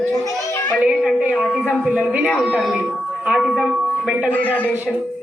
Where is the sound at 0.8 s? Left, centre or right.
Centre.